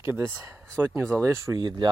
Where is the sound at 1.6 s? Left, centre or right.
Right.